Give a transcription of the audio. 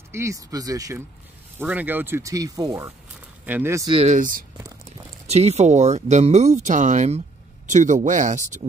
East position, we're going to go to T4. And this is T4. The move time to the west.